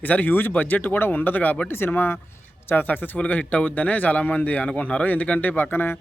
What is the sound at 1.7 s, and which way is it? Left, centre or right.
Speech, left.